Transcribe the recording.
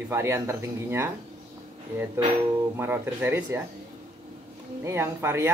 Varian tertingginya yaitu Marauder series ya. Ini yang varian